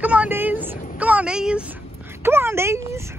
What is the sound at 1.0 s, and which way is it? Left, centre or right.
Speech, centre.